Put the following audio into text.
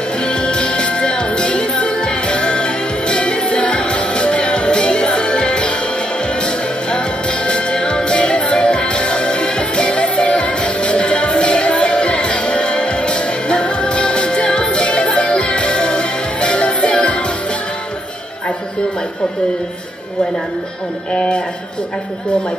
I fulfill my purpose when I'm on air. I fulfill my